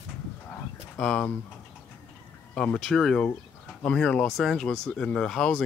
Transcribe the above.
Material. I'm here in Los Angeles in the housing.